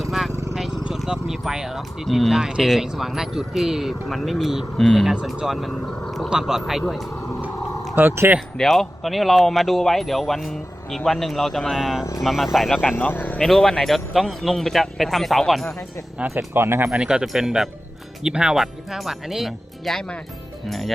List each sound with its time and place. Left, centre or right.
0.5 s speech: centre
8.0 s speech: right
8.5 s speech: centre
13.1 s speech: left
13.4 s speech: centre
16.6 s speech: right
16.9 s speech: centre
18.6 s speech: centre